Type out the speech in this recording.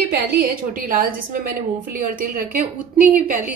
ये प्याली है छोटी लाल जिसमें मैंने मूंगफली और तिल रखे हैं, उतनी ही प्याली।